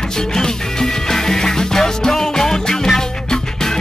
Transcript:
You do. I just don't want you.